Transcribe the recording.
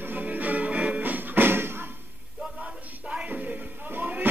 Doch, Steine.